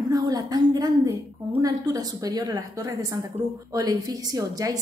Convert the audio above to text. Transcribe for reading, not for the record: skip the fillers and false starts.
Una ola tan grande, con una altura superior a las torres de Santa Cruz o el edificio Jai.